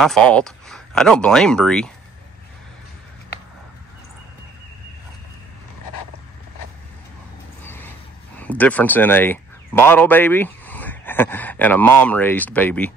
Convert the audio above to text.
My fault. I don't blame Bree. Difference in a bottle baby and a mom-raised baby.